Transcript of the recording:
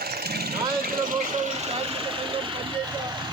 నాయకుల కోసం ఈ కార్మిక సంఘం పనిచేయక.